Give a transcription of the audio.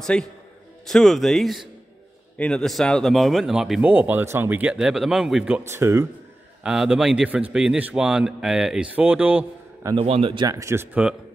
See, two of these in at the sale at the moment. There might be more by the time we get there, but at the moment we've got two. The main difference being this one is four-door, and the one that Jack's just put